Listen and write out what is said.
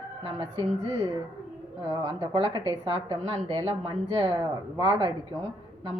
நம்ம செஞ்சு அந்த கொழுக்கட்டையை சாப்பிட்டோம்னா அந்த இலை மஞ்சள் வாடை அடிக்கும். நம்ம.